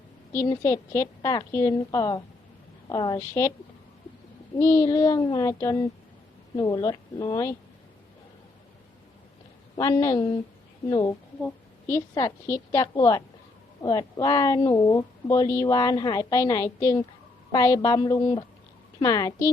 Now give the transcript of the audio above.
กินเสร็จเช็ดปากยืนก่อเช็ด นี่เรื่อยมาจนหนูลดน้อย วันหนึ่งหนูโพธิสัตว์คิดจะกวด ว่าหนูบริวารหายไปไหนจึงไปบำรุง หมาจิ้ง